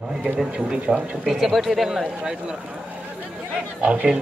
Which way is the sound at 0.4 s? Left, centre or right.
Centre.